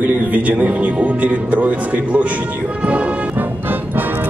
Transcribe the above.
Были введены в Неву перед Троицкой площадью.